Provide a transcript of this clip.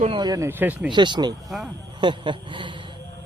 কোনো ইয়ে নেই, শেষ নেই। শেষ নেই। হ্যাঁ।